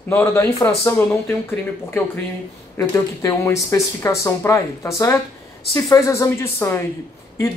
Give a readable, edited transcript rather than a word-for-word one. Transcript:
Na hora da infração eu não tenho um crime, porque o crime eu tenho que ter uma especificação para ele, tá certo? Se fez exame de sangue e